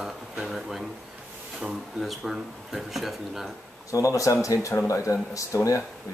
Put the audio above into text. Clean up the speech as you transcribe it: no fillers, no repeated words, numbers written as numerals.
I play right wing from Lisburn, I play for Sheffield United. So an under-17 tournament out in Estonia. We